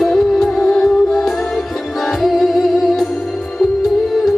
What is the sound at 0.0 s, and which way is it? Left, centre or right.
Music, centre.